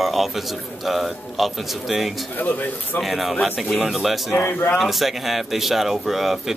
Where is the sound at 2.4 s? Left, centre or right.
Left.